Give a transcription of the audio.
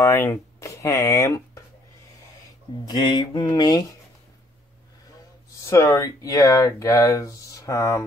Camp gave me. So yeah, guys,